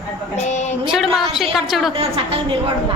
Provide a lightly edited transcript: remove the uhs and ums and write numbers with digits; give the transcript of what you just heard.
చూడు మోక్ష, ఇక్కడ చూడు. చక్కగా నిలబడు.